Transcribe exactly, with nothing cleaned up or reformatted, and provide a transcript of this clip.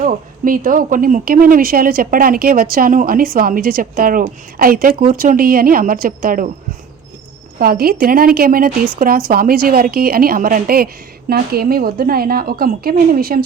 మీతో కొన్ని ముఖ్యమైన విషయాలు చెప్పడానికే వచ్చాను అని స్వామీజీ చెప్తారు. అయితే కూర్చోండి అని అమర్ చెప్తాడు. బాగి, తినడానికి ఏమైనా తీసుకురా స్వామీజీ వారికి అని అమర్ అంటే, నాకేమీ వద్దు నాయనా, ఒక ముఖ్యమైన విషయం.